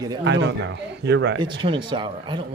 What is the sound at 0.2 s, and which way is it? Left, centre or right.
Speech, right.